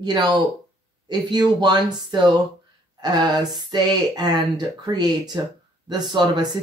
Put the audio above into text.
You know, if you want to stay and create this sort of a